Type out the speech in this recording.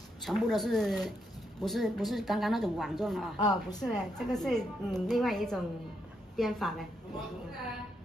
全部都是，不是刚刚那种网状的啊。哦，不是的，这个是另外一种编法的。